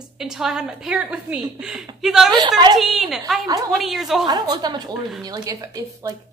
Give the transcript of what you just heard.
Until I had my parent with me. He thought I was 13. I am 20 years old. I don't look that much older than you. Like if like.